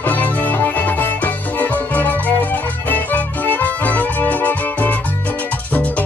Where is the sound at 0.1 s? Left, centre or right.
Left.